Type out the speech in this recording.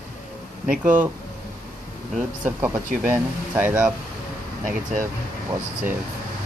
Nickel, a little piece of copper tubing, tied up, negative, positive.